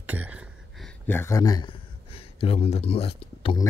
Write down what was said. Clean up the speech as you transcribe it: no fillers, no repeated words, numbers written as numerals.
이렇게 야간에 여러분들 동네.